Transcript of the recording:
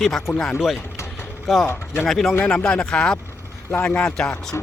ที่พักคนงานด้วย ก็ยังไงพี่น้องแนะนำได้นะครับ รายงานจากสุ